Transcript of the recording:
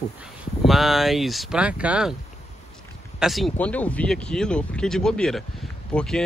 Mas pra cá, assim, quando eu vi aquilo, eu fiquei de bobeira. Porque